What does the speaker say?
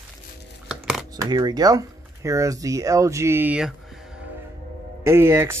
So here we go. Here is the LG AX.